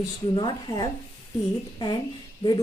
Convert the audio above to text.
Fish do not have teeth and they